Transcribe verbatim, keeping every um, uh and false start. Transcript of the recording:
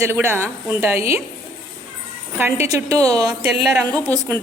కూడా ఉంటాయి. కంటి చుట్టూ తెల్ల రంగు పూసుకుంటారు.